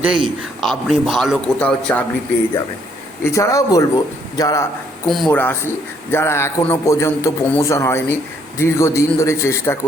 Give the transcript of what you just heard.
মধ্যেই আপনি ভালো কোথাও চাকরি পেয়ে যাবেন। এছাড়াও বলবো, যারা কুম্ভ রাশি, যারা এখনও পর্যন্ত প্রমোশন হয়নি, দীর্ঘদিন ধরে চেষ্টা।